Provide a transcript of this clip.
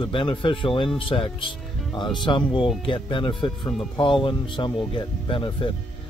The beneficial insects, some will get benefit from the pollen, some will get benefit